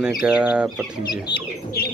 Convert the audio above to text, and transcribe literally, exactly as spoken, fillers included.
اک ایہہ پٹھی جے۔